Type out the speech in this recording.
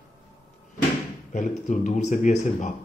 पहले तो दूर से भी ऐसे भाग।